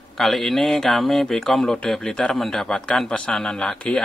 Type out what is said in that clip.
Kali ini kami Pikom Lodaya Blitar mendapatkan pesanan lagi.